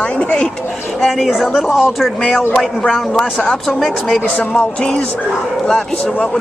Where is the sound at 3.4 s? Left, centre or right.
Centre.